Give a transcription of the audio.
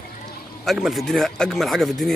أجمل في الدنيا، أجمل حاجة في الدنيا.